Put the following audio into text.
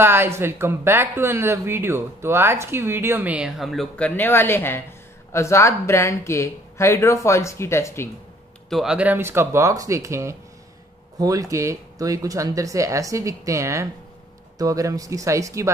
Guys, welcome back to another video. तो आज की वीडियो में हम लोग करने वाले हैं आज़ाद ब्रांड के हाइड्रोफॉइल्स की टेस्टिंग। तो अगर हम इसका बॉक्स देखें खोल के तो ये कुछ अंदर से ऐसे दिखते हैं। तो अगर हम इसकी साइज़ की बात